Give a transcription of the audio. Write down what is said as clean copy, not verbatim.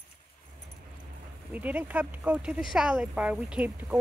We didn't come to go to the salad bar. We came to go